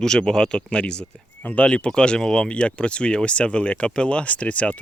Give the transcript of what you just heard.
Дуже багато нарізати. Далі покажемо вам, як працює ось ця велика пила з 30.